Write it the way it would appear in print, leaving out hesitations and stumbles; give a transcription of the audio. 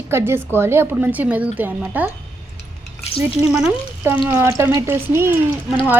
Cut చేసుకోవాలి, అప్పుడు మంచిగా మెదుగుతాయి అన్నమాట. వీటిని మనం టొమాటోస్ని మనం.